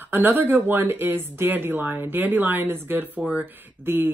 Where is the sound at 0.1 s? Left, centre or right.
Right.